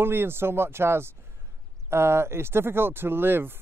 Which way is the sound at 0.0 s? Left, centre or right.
Right.